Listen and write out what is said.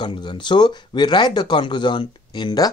Conclusion. So we write the conclusion in the